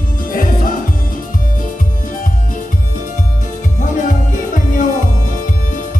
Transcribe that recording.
Eso. Mami, aquí, maño.